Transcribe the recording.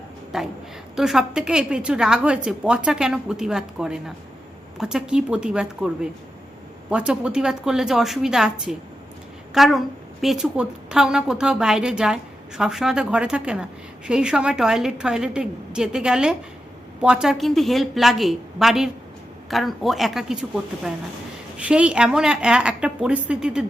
তাই তো সব থেকে পেঁচু রাগ হয়েছে, পচা কেন প্রতিবাদ করে না? পচা কি প্রতিবাদ করবে? পচা প্রতিবাদ করলে যে অসুবিধা আছে, কারণ পেঁচু কোথাও না কোথাও বাইরে যায়, সবসময় তো ঘরে থাকে না। সেই সময় টয়লেটে যেতে গেলে পচার কিন্তু হেল্প লাগে বাড়ির, কারণ ও একা কিছু করতে পারে না। সেই এমন একটা পরিস্থিতিতে।